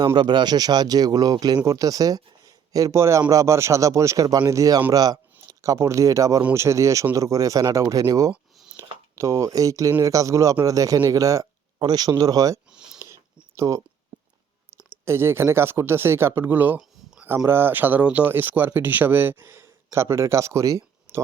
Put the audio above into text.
আমরা ব্রাশের সাহায্যে এগুলো ক্লিন করতেছে। এরপরে আমরা আবার সাদা পরিষ্কার পানি দিয়ে আমরা কাপড় দিয়ে এটা আবার মুছে দিয়ে সুন্দর করে ফেনাটা উঠে নিব। তো এই ক্লিনের কাজগুলো আপনারা দেখেন, এগুলা অনেক সুন্দর হয়। তো এই যে এখানে কাজ করতেছে, এই কার্পেটগুলো আমরা সাধারণত স্কোয়ার ফিট হিসাবে কার্পেটের কাজ করি। তো।